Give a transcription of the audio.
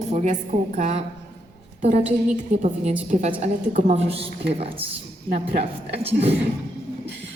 Utwór Jaskółka to raczej nikt nie powinien śpiewać, ale ty go możesz śpiewać. Naprawdę. Dziękuję.